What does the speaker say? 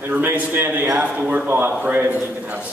And remain standing afterward while I pray, and you can have a